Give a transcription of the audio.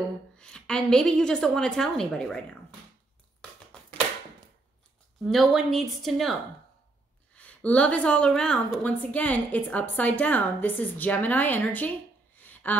And maybe you just don't want to tell anybody right now. No one needs to know. Love is all around, but once again, it's upside down. This is Gemini energy.